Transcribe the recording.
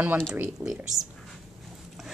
113 liters.